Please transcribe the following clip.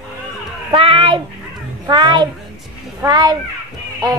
5, 5, 5, and